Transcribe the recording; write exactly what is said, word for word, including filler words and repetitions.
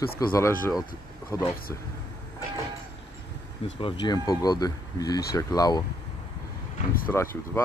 Wszystko zależy od hodowcy. Nie sprawdziłem pogody. Widzieliście, jak lało. Bym stracił dwa.